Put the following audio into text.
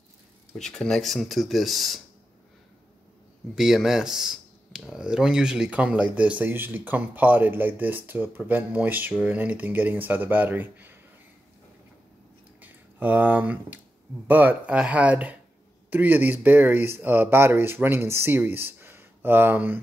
which connects into this BMS. They don't usually come like this. They usually come potted like this to prevent moisture and anything getting inside the battery. But I had three of these batteries running in series.